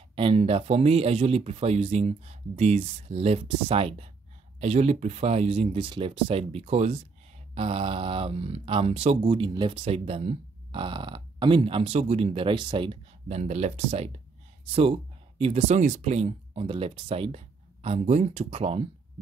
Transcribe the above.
And for me, I usually prefer using this left side. I usually prefer using this left side because I'm so good in left side than, I'm so good in the right side than the left side. So if the song is playing on the left side, I'm going to clone.